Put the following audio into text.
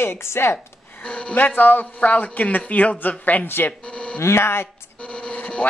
Accept. Let's all frolic in the fields of friendship. Not.